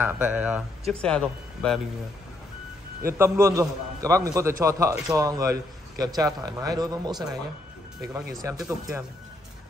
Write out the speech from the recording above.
Về chiếc xe rồi, về mình yên tâm luôn rồi. Các bác mình có thể cho thợ, cho người kiểm tra thoải mái đối với mẫu xe này nhé. Để các bác nhìn xem tiếp tục cho em.